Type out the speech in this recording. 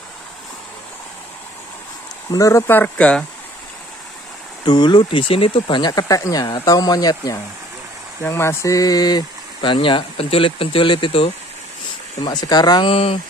Menurut warga, dulu di sini tuh banyak keteknya atau monyetnya yang masih banyak penculit-penculit itu. Cuma sekarang.